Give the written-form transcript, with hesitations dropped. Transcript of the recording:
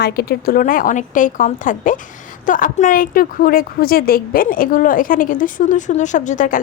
মার্কেটের তুলনায় অনেকটাই কম থাকবে। তো আপনারা একটু ঘুরে খুঁজে দেখবেন এগুলো। এখানে কিন্তু সুন্দর সুন্দর সব জুতার।